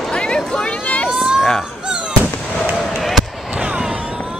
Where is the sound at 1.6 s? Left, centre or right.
Centre.